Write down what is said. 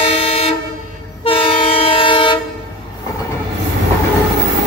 (no speech)